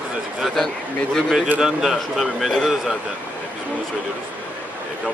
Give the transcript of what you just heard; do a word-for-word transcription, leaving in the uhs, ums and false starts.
Zaten, Zaten medyada bunu medyadan da, tabii medyada da zaten biz bunu söylüyoruz. E,